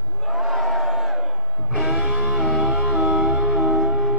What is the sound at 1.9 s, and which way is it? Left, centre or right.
Music, right.